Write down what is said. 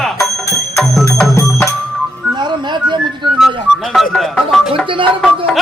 நேரம் மேட்சே முடிச்சுட்டு இருந்தேன். என்ன மேட்ரு? கொஞ்ச நேரம்.